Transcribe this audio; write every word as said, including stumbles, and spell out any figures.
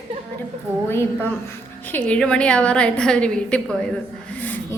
അവർ പോയി. ഇപ്പം ഏഴ് മണിയാവാറായിട്ടാണ് അവർ വീട്ടിൽ പോയത്.